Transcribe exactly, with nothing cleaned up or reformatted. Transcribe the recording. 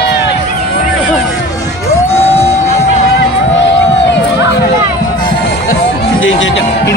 Hindi, hindi, hindi.